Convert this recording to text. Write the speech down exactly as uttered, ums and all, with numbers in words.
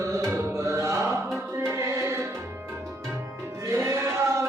پراپتے۔ جے۔